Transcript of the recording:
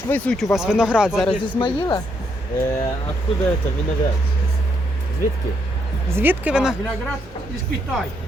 Везуть у вас виноград зараз з Ізмаїла? Откуда это виноград? Звідки? Звідки вона? Виноград из Китая.